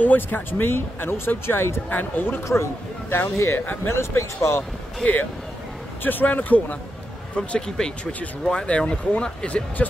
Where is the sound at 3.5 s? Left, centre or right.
Left.